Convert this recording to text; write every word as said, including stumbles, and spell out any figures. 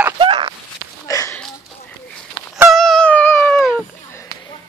Ah!